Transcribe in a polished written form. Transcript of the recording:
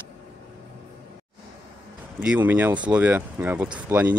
И у меня условия вот в плане.